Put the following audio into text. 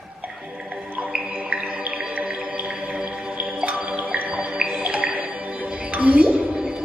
咦？